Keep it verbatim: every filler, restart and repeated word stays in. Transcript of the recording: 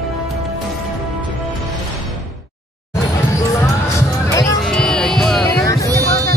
Cheers!